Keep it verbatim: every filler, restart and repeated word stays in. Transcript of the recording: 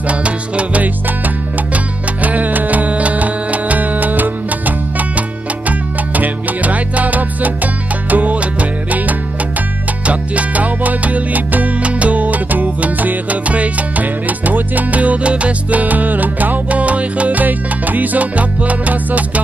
Dat is geweest. Um, en wie rijdt daar op zijn door de prairie? Dat is cowboy Billy Boem, door de boeven zeer gevreesd. Er is nooit in Wilde Westen een cowboy geweest die zo dapper was als.